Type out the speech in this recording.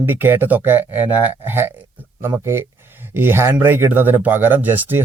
വണ്ടി കയറ്റത്തൊക്കെ നമുക്ക് ഈ ഹാൻഡ് ബ്രേക്ക് ഇടുന്നതിന് പകരം ജസ്റ്റ്